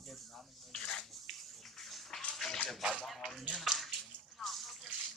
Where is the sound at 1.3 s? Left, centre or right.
Centre.